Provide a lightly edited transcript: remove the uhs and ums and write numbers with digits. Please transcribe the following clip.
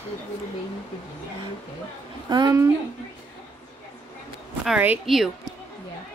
Little baby pigeon, are you okay? Alright, you. Yeah.